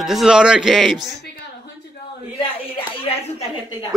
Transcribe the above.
This is all our games. Grandpa got $100. Mira, mira, mira su tarjeta, mira.